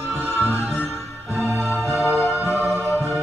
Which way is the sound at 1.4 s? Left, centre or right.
Centre.